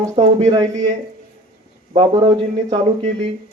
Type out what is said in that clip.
संस्था उभी राहिली आहे, बाबूरावजींनी चालू केली.